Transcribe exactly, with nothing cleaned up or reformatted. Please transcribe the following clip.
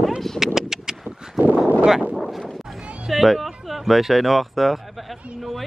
Kom maar. Zenuwachtig. Ben je zenuwachtig? We hebben echt nooit.